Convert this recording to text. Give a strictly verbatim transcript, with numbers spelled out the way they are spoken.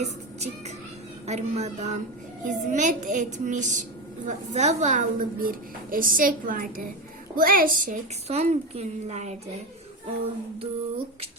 Çıkarmadan hizmet etmiş zavallı bir eşek vardı. Bu eşek son günlerde oldukça.